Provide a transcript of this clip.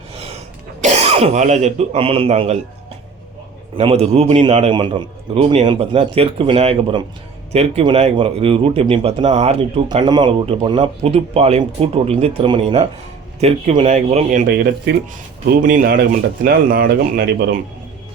Walajah to Ammananthangal. நமது ரூபிணி நாடக மன்றம். ரூபிணி எங்கன்னு பார்த்தீங்கன்னா தெற்கு விநாயகபுரம். தெற்கு விநாயகபுரம் இது ரூட் எப்படின்னு பார்த்தீங்கன்னா ஆரணி டு கண்ணமங்கலம் ரூட்டில் போனால் புதுப்பாளையம் கூட்டு ரோட்லேருந்து திரும்பினீங்கன்னா தெற்கு விநாயகபுரம் என்ற இடத்தில் ரூபிணி நாடக மன்றத்தினால் நாடகம் நடைபெறும்.